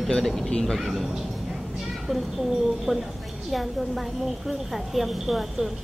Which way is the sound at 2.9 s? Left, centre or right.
Centre.